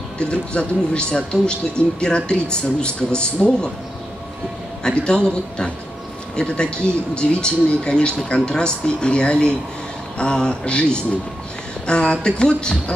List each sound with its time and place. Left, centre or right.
0.2 s speech: left
4.8 s speech: left
6.3 s speech: left